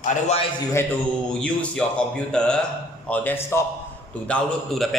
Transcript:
Otherwise, you have to use your computer or desktop to download to the.